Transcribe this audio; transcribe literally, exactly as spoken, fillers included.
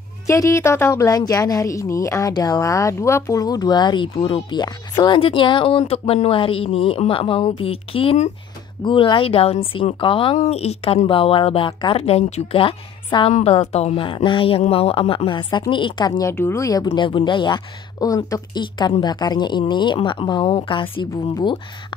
Jadi total belanjaan hari ini adalah dua puluh dua ribu rupiah. Selanjutnya untuk menu hari ini emak mau bikin gulai daun singkong, ikan bawal bakar, dan juga sambal tomat. Nah, yang mau emak masak nih ikannya dulu ya bunda-bunda ya. Untuk ikan bakarnya ini emak mau kasih bumbu.